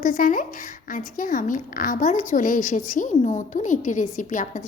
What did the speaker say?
জানাই। আজকে আমি আবারও চলে এসেছি নতুন একটি রেসিপি আপনাদের।